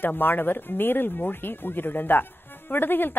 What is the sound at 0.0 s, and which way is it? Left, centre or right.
A woman's voice, left.